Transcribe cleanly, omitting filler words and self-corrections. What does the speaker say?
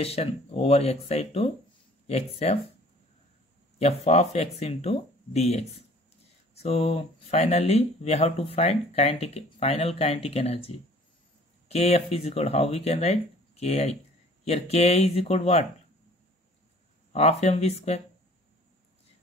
Over xi to xf f of x into dx. So finally we have to find final kinetic energy. Kf is equal, how we can write? Ki. Here Ki is equal to what? Half mv square.